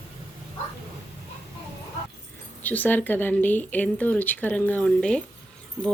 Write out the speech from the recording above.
చూసారు కదండి, ఎంతో రుచికరంగా ఉండే.